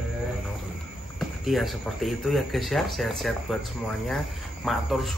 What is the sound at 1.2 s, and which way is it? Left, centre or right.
Speech, centre.